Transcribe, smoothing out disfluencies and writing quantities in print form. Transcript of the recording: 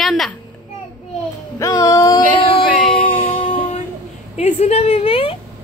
Anda. No. ¿Es una bebé?